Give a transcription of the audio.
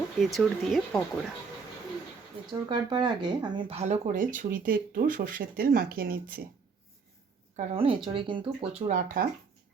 এঁচোড় দিয়ে পকোড়া। এঁচোড় কাটবার আগে আমি ভালো করে ছুরিতে একটু সর্ষের তেল মাখিয়ে নিচ্ছি, কারণ এঁচোড়ে কিন্তু প্রচুর আঠা।